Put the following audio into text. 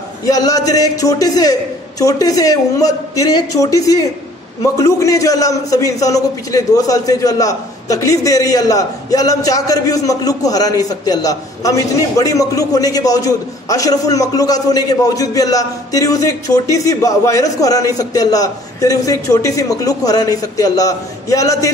या अल्लाह, तेरे एक छोटे से उम्मत, तेरे एक छोटी सी मखलूक ने जो अल्लाह सभी इंसानों को पिछले 2 साल से जो अल्लाह तकलीफ दे रही है अल्लाह, या अल्लाह हम चाह कर भी उस मखलूक को हरा नहीं सकते अल्लाह। हम इतनी बड़ी मखलूक होने के बावजूद, अशरफुल मखलूकात होने के बावजूद भी अल्लाह तेरी उस एक छोटी सी वायरस को हरा नहीं सकते अल्लाह, तेरी उस एक छोटी सी मखलूक को हरा नहीं सकते अल्लाह। या अल्लाह।